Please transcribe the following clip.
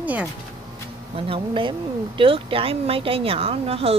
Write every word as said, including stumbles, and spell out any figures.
Nha. Mình không đếm trước trái mấy trái nhỏ nó hư.